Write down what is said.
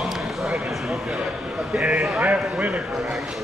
And Jeff Whitaker.